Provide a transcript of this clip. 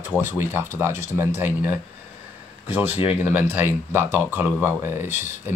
Twice a week after that, just to maintain, you know, because obviously you ain't going to maintain that dark colour without it. It's just, it